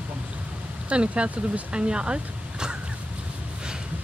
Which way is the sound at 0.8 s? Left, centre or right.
Right.